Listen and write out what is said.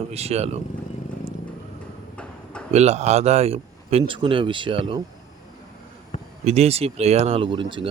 విషయాలు, వీళ్ళ ఆదాయం పెంచుకునే విషయాలు, విదేశీ ప్రయాణాల గురించి.